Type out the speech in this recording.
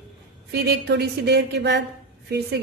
फिर एक थोड़ी सी देर के बाद फिर से।